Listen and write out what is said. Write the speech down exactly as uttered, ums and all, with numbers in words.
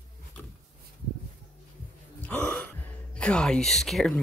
God, you scared me.